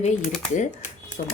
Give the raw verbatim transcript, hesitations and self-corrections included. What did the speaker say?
இருக்குது. ஸோ.